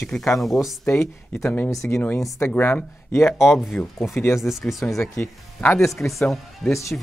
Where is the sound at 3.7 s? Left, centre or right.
Left.